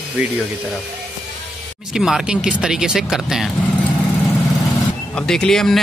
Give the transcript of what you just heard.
Video की तरफ। इसकी मार्किंग किस तरीके से करते हैं। अब देख लिए हमने।